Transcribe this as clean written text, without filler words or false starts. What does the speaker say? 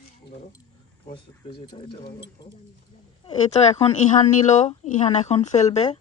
এই তো এখন ইহান নিল, ইহান এখন ফেলবে।